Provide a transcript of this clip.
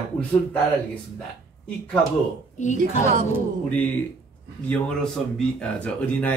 우선 따라 읽겠습니다. 이카브. 이카브. 우리 영어로서 어린아이.